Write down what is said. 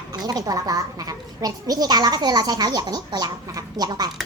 อันนี้ก็เป็นตัวล็อกล้อนะครับวิธีการล็อกก็คือเราใช้เท้าเหยียบตัวนี้ตัวยางนะครับเหยียบลงไป